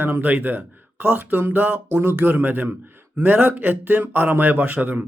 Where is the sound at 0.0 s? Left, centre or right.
Right.